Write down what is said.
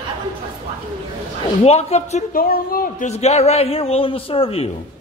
I wouldn't trust walking here. Walk up to the door and look. There's a guy right here willing to serve you.